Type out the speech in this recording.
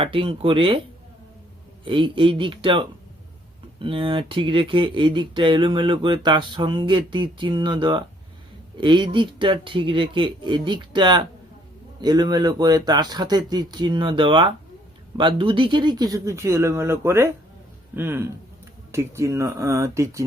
Cutting করে এই দিকটা ঠিক রেখে এই দিকটা এলোমেলো করে তার সঙ্গে তীর চিহ্ন দেওয়া, এই দিকটা ঠিক রেখে এদিকটা এলোমেলো করে তার সাথে তীর চিহ্ন দেওয়া, বা দুদিকেরই কিছু কিছু এলোমেলো করে ঠিক চিহ্ন তীর চিহ্ন।